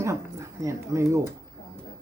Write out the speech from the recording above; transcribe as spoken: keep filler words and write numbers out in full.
ครับเนี่ยไม่โยก